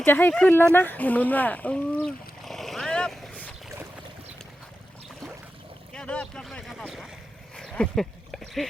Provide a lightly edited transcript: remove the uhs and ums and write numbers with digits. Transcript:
จะให้ขึ้นแล้วนะนุนว่าโอ้ แก้วเด้อจับเลยครับ